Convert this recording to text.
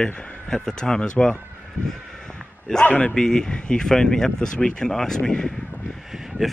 At the time as well, is going to be, he phoned me up this week and asked me if